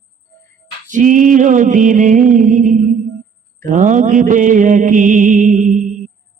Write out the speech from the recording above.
চিরদিনে থাকবে একই।